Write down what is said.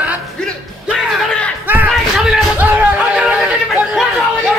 You.